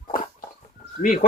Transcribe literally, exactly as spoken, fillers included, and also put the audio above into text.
มีคน